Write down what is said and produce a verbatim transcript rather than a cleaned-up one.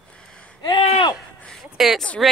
Ew! It's